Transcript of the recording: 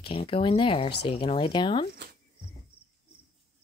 Can't go in there, so you're going to lay down?